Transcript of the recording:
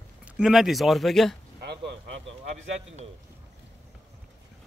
Nima deysiz, Orif aka? Har doim, har doim. Обязательно.